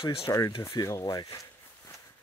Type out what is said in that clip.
Starting to feel like